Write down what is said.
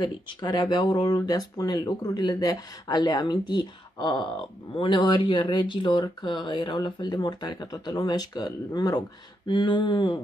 Care aveau rolul de a spune lucrurile, de a le aminti uneori regilor că erau la fel de mortali ca toată lumea și că, mă rog, nu.